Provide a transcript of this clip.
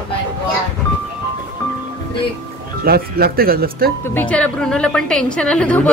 लागते का? लसते. तो बिचारा ब्रुनोला पण टेन्शन आलं तो.